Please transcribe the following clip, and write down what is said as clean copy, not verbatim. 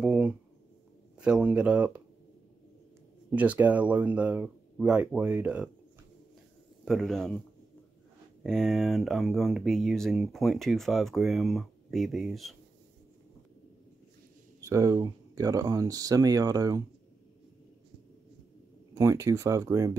Filling it up. Just gotta learn the right way to put it in. And I'm going to be using 0.25 gram BBs. So, got it on semi-auto, 0.25 gram.